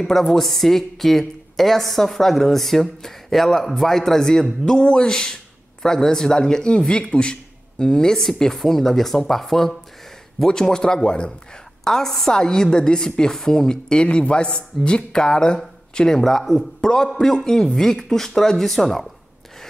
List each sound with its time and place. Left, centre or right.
0.1 s a woman's voice: centre
16.2 s a woman's voice: centre